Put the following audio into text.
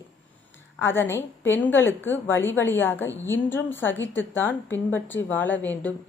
அதனை பெண்களுக்கு வழி வழியாக இன்றும் சகித்துத்தான் பின்பற்றி வாழ வேண்டும்.